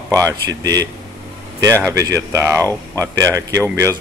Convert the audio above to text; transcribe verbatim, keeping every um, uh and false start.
Parte de terra vegetal, uma terra que eu mesmo